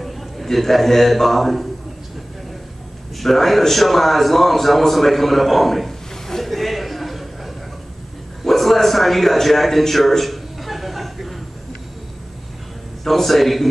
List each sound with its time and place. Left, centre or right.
0.5 s a man's voice: centre
3.2 s a man's voice: centre
8.5 s a sound: centre
13.0 s a man's voice: centre